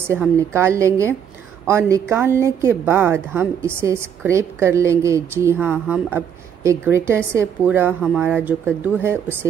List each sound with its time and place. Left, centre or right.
0.0 s a woman's voice: centre